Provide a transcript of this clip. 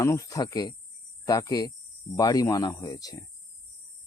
মানুষ থাকে তাকে বাড়ি মানা হয়েছে।